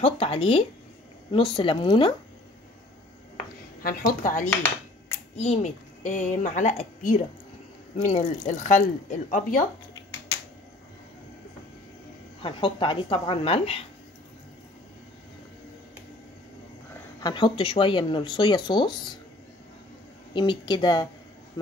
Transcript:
هنحط عليه نص ليمونه، هنحط عليه قيمة معلقه كبيرة من الخل الأبيض، هنحط عليه طبعا ملح، هنحط شوية من الصويا صوص قيمة كده.